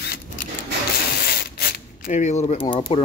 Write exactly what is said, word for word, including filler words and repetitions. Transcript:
Maybe a little bit more. I'll put it